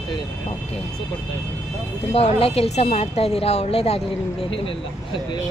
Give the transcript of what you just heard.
Okay. So ಕೊಡ್ತಾ ಇದ್ದೀವಿ. ತುಂಬ ಒಳ್ಳೆ ಕೆಲಸ ಮಾಡ್ತಾ ಇದ್ದೀರಾ, ಒಳ್ಳೇದಾಗಲಿ ನಿಮಗೆ. ಏನಿಲ್ಲ.